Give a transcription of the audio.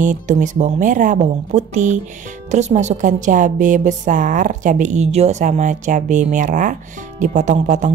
Tumis bawang merah, bawang putih, terus masukkan cabai besar, cabai hijau sama cabai merah, dipotong-potong.